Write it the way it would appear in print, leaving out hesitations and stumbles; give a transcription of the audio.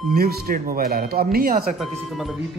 New state mobile आ रहा है, तो अब नहीं आ सकता किसी का, मतलब।